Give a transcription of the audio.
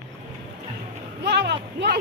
Mama.